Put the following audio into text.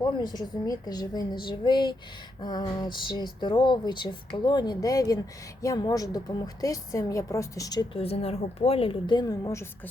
Поміч зрозуміти, живий, не живий, чи здоровий, чи в полоні, де він. Я можу допомогти з цим, я просто зчитую з енергополя людину і можу сказати.